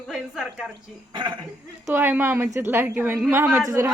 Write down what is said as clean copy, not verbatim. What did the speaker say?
बहीण सरकारची. तू आहे मामाचीच लाडकी बहीण, मामाचीच.